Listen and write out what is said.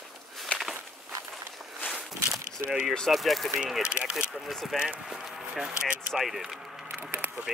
So now you're subject to being ejected from this event and cited. Okay. For being